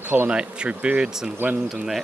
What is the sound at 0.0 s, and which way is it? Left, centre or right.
Speech, right.